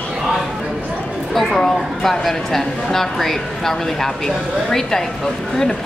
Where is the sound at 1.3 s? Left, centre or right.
Centre.